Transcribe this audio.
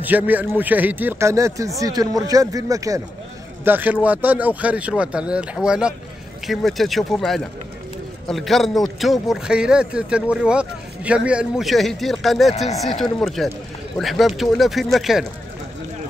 جميع المشاهدين قناة الزيتون مرجان في المكان، داخل الوطن أو خارج الوطن. الحواله كما تشوفوا معنا القرن والثوب والخيرات تنوريوها جميع المشاهدين قناة الزيتون مرجان، والحباب تونا في المكان.